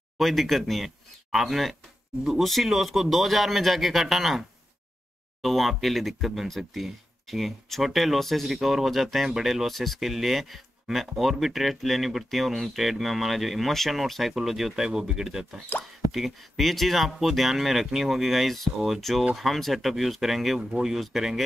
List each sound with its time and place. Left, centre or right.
0.2 s speech: centre